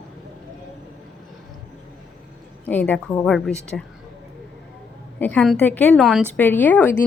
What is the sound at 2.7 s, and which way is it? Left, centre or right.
A woman's voice, centre.